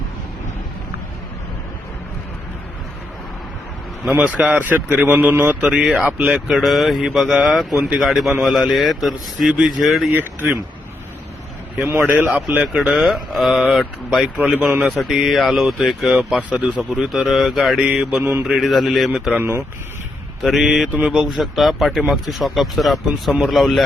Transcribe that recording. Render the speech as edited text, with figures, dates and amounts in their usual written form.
नमस्कार शेतकरी बंधूंनो, तरी आपल्याकडं ही बघा कोणती गाडी बनवायला आली आहे, तर CBZ extreme हे मॉडेल आपल्याकडं बाईक ट्रॉली बनवण्यासाठी आलं होतं एक 5-6 दिवसापूर्वी. तर गाडी बनवून रेडी झालेली आहे मित्रांनो. तरी तुम्ही बघू शकता, पाठीमागचे शॉक अप्सर आपण समोर लावले.